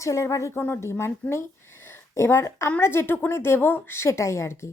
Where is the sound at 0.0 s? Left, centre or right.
Left.